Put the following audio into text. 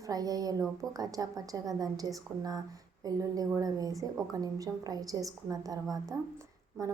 Fry అయ్యేలోపు కచ్చా పచ్చగా దంచేసుకున్న వెల్లుల్లి కూడా వేసి ఒక నిమిషం ఫ్రై చేసుకున్న తర్వాత మనం.